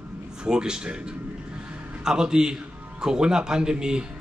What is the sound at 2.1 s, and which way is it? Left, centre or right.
A man's voice, centre.